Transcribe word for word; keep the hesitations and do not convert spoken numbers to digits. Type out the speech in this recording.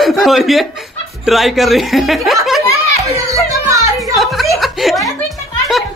और ये ट्राई कर रही है।